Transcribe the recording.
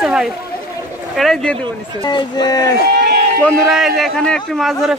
ভাই এটাই দিয়ে দেবো নিশ্চয়। এই যে বন্ধুরা, এই যে এখানে একটি মাছ ধরে।